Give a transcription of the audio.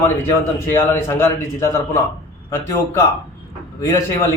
విజయవంతం చేయాలని సంగారెడ్డి జిల్లా తరపున ప్రతి ఒక్క వీరశైవ.